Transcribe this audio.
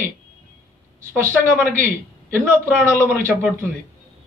స్పష్టంగా మనకి ఎన్నో పురాణాల్లో మనకు చెప్పబడుతుంది.